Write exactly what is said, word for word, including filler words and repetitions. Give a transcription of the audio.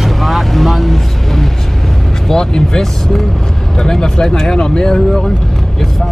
Stratmanns und Sport im Westen. Da werden wir vielleicht nachher noch mehr hören. Jetzt fahren